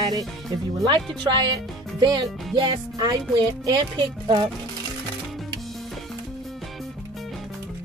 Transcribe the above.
It. If you would like to try it, then yes, I went and picked up.